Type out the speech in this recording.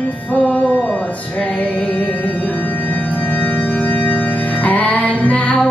For train. And now.